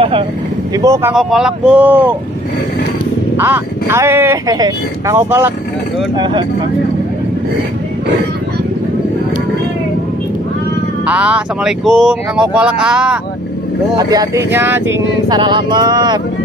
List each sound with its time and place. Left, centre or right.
0.7 s speech: centre
1.1 s speech: centre
3.3 s speech: centre
11.1 s speech: centre